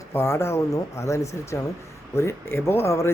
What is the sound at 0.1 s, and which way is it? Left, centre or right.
Speech, left.